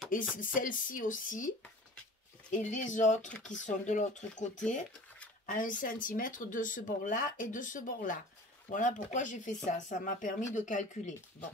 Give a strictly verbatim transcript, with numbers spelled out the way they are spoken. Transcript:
Et celle-ci aussi. Et les autres qui sont de l'autre côté, à un centimètre de ce bord-là et de ce bord-là. Voilà pourquoi j'ai fait ça. Ça m'a permis de calculer. Bon.